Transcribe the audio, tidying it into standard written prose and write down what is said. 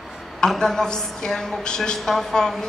Ardanowskiemu Krzysztofowi.